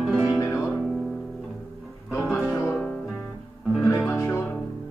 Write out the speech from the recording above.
Mi menor, Do mayor, Re mayor.